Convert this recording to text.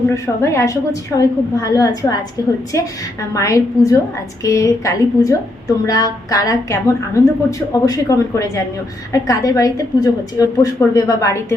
তোমরা সবাই? আশা করছি সবাই খুব ভালো আছো। আজকে হচ্ছে মায়ের পুজো, আজকে কালী পুজো। তোমরা কারা কেমন আনন্দ করছো অবশ্যই কমেন্ট করে জানিও। আর কাদের বাড়িতে পুজো হচ্ছে, উপোস করবে বা বাড়িতে।